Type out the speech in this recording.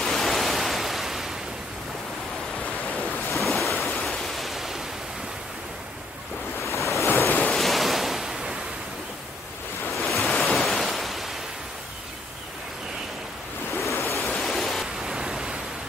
(no speech)